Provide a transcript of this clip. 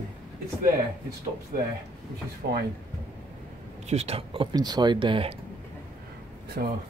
It's there, it stops there, which is fine. Just up inside there. So.